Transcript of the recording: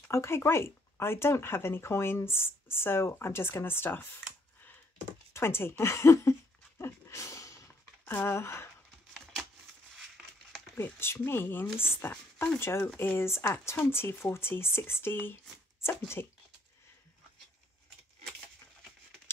Okay, great. I don't have any coins, so I'm just going to stuff 20. Which means that Bojo is at 20, 40, 60, 70.